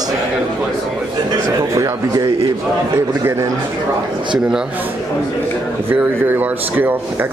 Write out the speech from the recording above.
So hopefully I'll be able to get in soon enough. Very, very large scale.